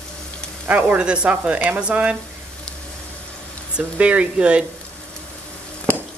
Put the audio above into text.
I ordered this off of Amazon. It's a very good.